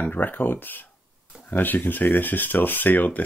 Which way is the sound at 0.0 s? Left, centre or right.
Left.